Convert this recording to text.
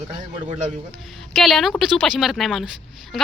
काय बडबड लावली का? केल्यानं कुठंच उपाशी मरत नाही माणूस.